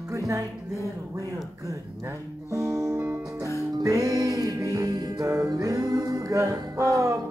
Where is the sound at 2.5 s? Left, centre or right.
Right.